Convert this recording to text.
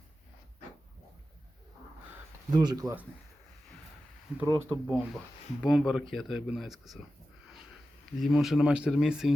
Дуже класний. Просто бомба. Бомба ракета, я би навіть сказав. Йому ще немає 4 місяці, він.